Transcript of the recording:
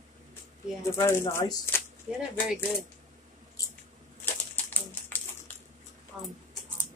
Yeah. They're very nice. Yeah, they're very good.